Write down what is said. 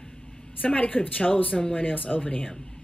Somebody could have chose someone else over them.